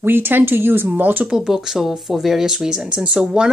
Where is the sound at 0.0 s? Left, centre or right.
Right.